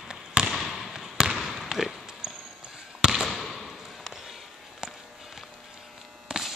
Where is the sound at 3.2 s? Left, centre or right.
Centre.